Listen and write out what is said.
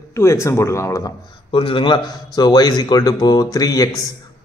2 எக்ஸ்ன்னு போட்டுக்கலாம், அவ்வளோதான். புரிஞ்சுதுங்களா? So y is equal to இப்போ 3x.